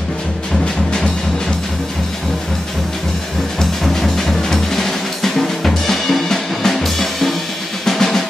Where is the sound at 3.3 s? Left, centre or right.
Centre.